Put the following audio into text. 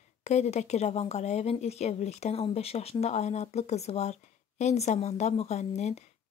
Qeyd edək ki, Rəvan Qarayevin ilk evlilikdən 15 yaşında Ayan adlı qızı var. Eyni zamanda müğənninin